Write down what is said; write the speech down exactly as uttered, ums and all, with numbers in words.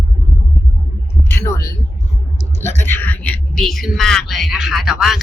ถนน แล้วก็ทางเนี่ยดีขึ้นมากเลยนะคะ แต่ว่า